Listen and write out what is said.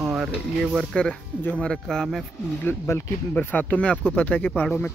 और ये वर्कर जो हमारा काम है, बल्कि बरसातों में आपको पता है कि पहाड़ों में।